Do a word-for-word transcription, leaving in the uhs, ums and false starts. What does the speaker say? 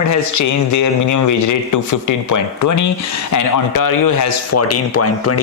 Has changed their minimum wage rate to fifteen point two zero and Ontario has fourteen point two.